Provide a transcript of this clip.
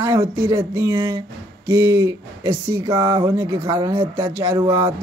होती रहती हैं कि SC का होने के कारण अत्याचार हुआ।